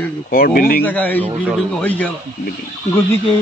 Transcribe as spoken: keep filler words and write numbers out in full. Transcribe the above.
ঘৰ, বিল্ডিং। জেগা এই বিল্ডিং হৈ গ'ল। গতিকে।